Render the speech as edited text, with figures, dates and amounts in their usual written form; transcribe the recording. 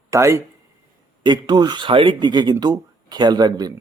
তাই একটু শারীরিক দিকে কিন্তু খেয়াল রাখবেন।